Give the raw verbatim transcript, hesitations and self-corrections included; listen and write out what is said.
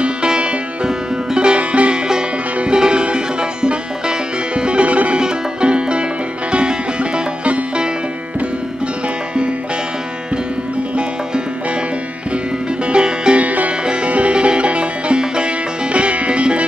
(no speech)